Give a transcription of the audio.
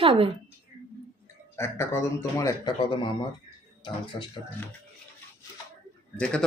খাবে। একটা কদম তোমার, একটা কদম আমার, তাল শাঁসটা তোমার। দেখে তো।